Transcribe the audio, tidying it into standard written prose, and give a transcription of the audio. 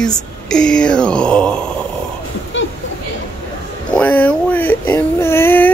Ew. When we're in the